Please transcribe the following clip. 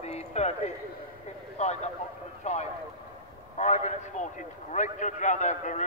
The third heat inside that optimum time. 5 minutes 40. Great judge round there, Varun.